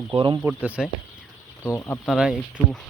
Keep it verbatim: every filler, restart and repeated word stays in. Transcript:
গরম পড়তেছে, তো আপনারা একটু।